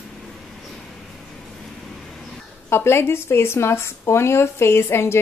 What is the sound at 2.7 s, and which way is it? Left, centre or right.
Speech, left.